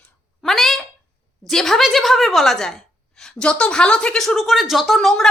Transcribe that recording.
মানে যেভাবে যেভাবে বলা যায়, যত ভালো থেকে শুরু করে যত নোংরা।